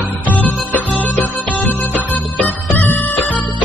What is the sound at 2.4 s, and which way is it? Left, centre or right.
Music, left.